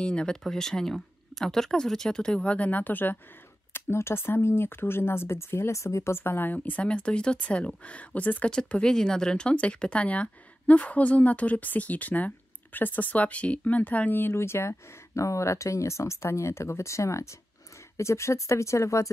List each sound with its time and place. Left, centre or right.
0.0 s speech: centre
0.4 s speech: centre; by 3.2 s left
3.7 s speech: left
6.2 s speech: left